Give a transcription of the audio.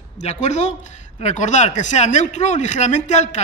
¿De acuerdo? Recordar que sea neutro o ligeramente alcalino.